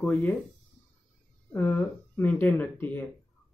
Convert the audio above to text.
को ये मेंटेन रखती है।